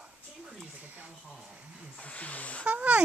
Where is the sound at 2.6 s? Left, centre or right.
Right.